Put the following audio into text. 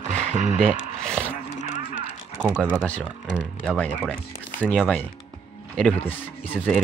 で、今回ばかしは、うん、やばいね、これ。普通にやばいね。エルフです。イスズエル。